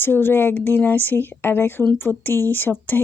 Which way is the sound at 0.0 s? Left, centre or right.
Left.